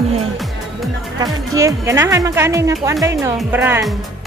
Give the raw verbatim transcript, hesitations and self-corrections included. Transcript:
Cartier. Ganahan man kaani nga kuan day no, brand.